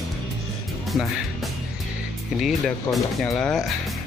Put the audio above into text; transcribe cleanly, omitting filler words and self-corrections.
Nah, ini udah kontak nyala.